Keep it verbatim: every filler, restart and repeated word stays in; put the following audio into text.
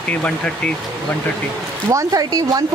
One thirty, one thirty. One thirty, one.